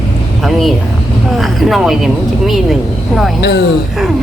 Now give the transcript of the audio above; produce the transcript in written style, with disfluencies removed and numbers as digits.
เท่านี้ล่ะน้อยเนี่ยมันจะมีหนึ่ง หน่อย เออ